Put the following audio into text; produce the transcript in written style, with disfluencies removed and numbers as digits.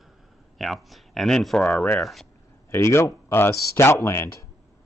Yeah. And then for our rare, there you go. Stoutland.